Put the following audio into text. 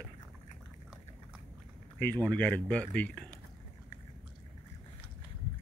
He's the one that got his butt beat.